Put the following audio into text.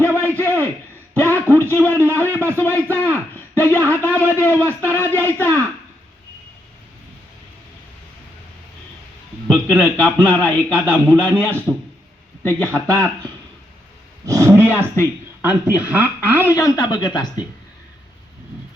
ठेवायचे, त्या खुर्चीवर नावे बसवायचा, त्याच्या हातामध्ये वस्तारा द्यायचा. बकर कापणारा एखादा मुलानी असतो, त्याच्या हातात सुरी असते आणि ती हा आम जनता बघत असते.